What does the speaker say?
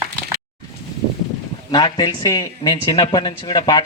నాకు తెలిసి నేను చిన్నప్పటి నుంచి కూడా పాట.